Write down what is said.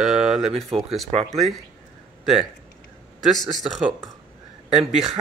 Let me focus properly. There. This is the hook. And behind